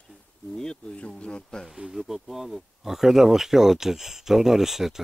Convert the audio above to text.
Нет, Все уже оттаяло. уже по плану. А когда успел это, давно ли это?